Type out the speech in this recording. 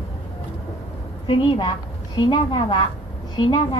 次は品川、品川。